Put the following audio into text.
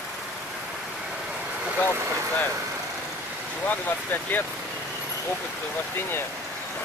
Испугался полицая. Чувак, 25 лет, опыт вождения.